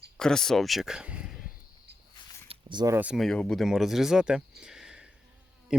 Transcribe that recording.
Красавчик. Зараз ми його будемо розрізати. І